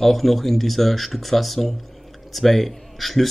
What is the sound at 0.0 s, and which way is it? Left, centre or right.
Speech, centre.